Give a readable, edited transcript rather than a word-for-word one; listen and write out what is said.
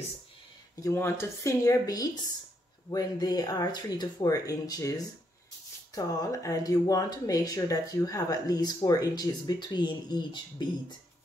You want to thin your beads when they are 3 to 4 inches tall, and you want to make sure that you have at least 4 inches between each bead.